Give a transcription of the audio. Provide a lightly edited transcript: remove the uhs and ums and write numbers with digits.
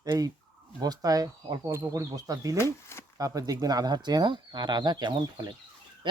এই বস্তায় অল্প অল্প করে বস্তা দিলেই তারপর দেখবেন আধার চেহারা আর আধা কেমন ফলে।